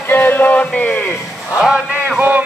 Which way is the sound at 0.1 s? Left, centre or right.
Left.